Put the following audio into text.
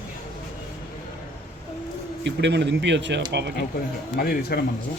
ఇప్పుడు ఏమైనా తినిపించవచ్చా పాపకి? ఒక్క నిమిషం. మళ్ళీ తీసుకురమ్మన్నారు.